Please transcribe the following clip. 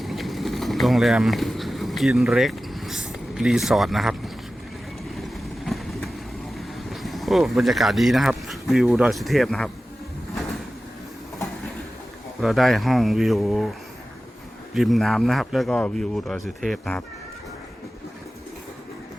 โรงแรม กินเร็ก รีสอร์ทนะครับ โอ้บรรยากาศดีนะครับ วิวดอยสุเทพนะครับ เราได้ห้องวิว ริมน้ำนะครับ แล้วก็วิวดอยสุเทพนะครับ